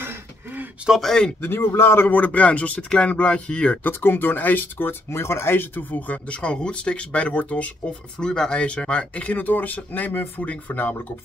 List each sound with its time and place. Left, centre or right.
0.0 s a sound: right
1.0 s speech: centre
1.4 s a man's voice: left
2.0 s speech: left
3.8 s speech: left
8.2 s speech: centre; by 11.0 s left